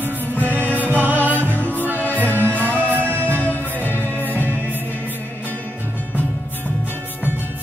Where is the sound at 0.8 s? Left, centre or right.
Right.